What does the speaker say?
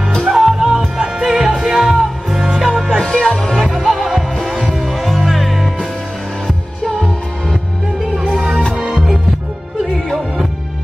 Solo un vestido Dios, yo te quiero regalar. Yo te dije y te cumplí.